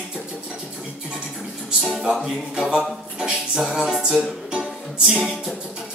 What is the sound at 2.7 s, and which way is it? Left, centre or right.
Music, centre.